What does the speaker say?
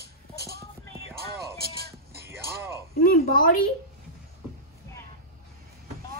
The bald man's up there. You mean Baldi? Yeah.